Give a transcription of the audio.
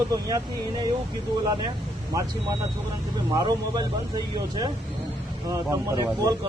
તો અહીંયાથી એને એવું કીધું ઓલાને, માછીમારના છોકરાને, કે ભાઈ, મારો મોબાઈલ બંધ થઈ ગયો છે, તમે મને કોલ કરો.